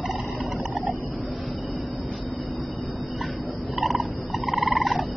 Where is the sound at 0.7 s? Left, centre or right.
Right.